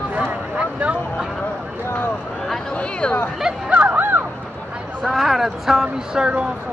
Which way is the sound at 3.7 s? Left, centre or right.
Right.